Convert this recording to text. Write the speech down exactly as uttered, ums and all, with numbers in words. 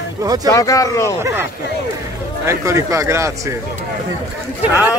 Ciao Carlo! Eccoli qua, grazie. Ciao!